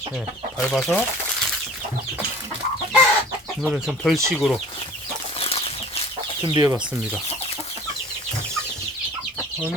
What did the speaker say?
네, 밟아서 오늘은 좀 별식으로 준비해봤습니다.